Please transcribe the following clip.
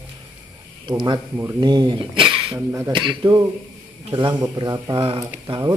umat murni. Dan atas itu selang beberapa tahun.